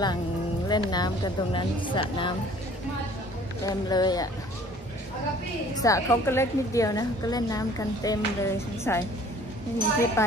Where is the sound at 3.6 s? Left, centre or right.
Centre.